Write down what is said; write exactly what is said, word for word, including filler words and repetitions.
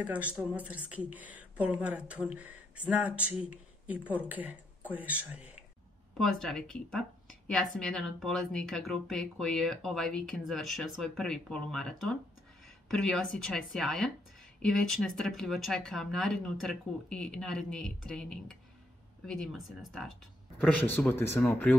Što Mostarski polumaraton znači i poruke koje šalje. Pozdrav ekipa! Ja sam jedan od polaznika grupe koji je ovaj vikend završio svoj prvi polumaraton. Prvi osjećaj je sjajan i već nestrpljivo čekam narednu trku i naredni trening. Vidimo se na startu. Prošle subote sam imao priliku.